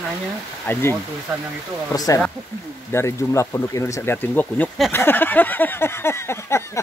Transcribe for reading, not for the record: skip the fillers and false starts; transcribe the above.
Anjing. Oh, tulisan yang itu persen dari jumlah penduduk Indonesia. Liatin gua kunyuk.